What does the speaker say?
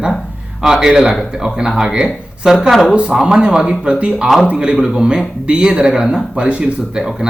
ಹೇಳಲಾಗುತ್ತೆ, ಓಕೆನಾ? ಹಾಗೆ ಸರ್ಕಾರವು ಸಾಮಾನ್ಯವಾಗಿ ಪ್ರತಿ 6 ತಿಂಗಳುಗಳಿಗೊಮ್ಮೆ ಡಿಎ ದರಗಳನ್ನ ಪರಿಶೀಲಿಸುತ್ತೆ, ಓಕೆನಾ?